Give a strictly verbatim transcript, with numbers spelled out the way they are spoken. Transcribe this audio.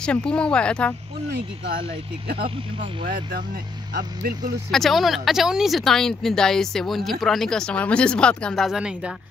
Shampoo मंगवाया था। उन्हीं की कॉल आई थी कि आपने मंगवाया था, हमने अब बिल्कुल उससे। अच्छा, उन्होंने, अच्छा, उन्हीं से ताई इतनी दाई से वो उनकी पुरानी कस्टमर, मुझे इस बात का अंदाज़ा नहीं था।